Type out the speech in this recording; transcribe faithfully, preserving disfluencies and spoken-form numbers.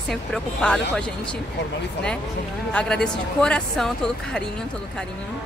Sempre preocupado com a gente, né? Agradeço de coração todo o carinho, todo o carinho.